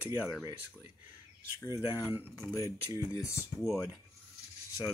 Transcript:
together, basically. Screw down the lid to this wood so